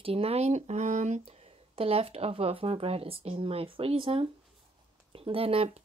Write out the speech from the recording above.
The leftover of my bread is in my freezer. Then I